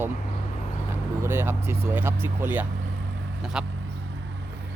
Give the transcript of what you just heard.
ผม ดูกันเลยครับสวยๆครับซิโคเรีย นะครับ